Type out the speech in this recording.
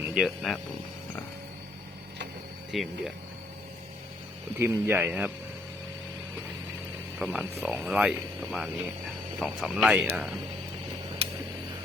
เยอะนะครับผม ที่มันเยอะ พื้นที่มันใหญ่นะครับ ประมาณ2 ไร่ประมาณนี้2-3 ไร่นะ